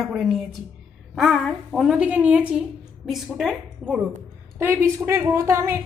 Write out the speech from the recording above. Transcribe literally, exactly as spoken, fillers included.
করে নিয়েছি। আর অন্যদিকে নিয়েছি বিস্কুটের গুঁড়ো। তো এই বিস্কুটের গুঁড়োটা আমি।